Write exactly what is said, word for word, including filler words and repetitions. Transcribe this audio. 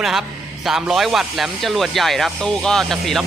นะครับ สามร้อย วัตต์แหลมจรวดใหญ่นะครับ ตู้ก็จะสี